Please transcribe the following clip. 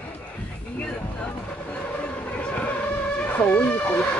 吼一吼。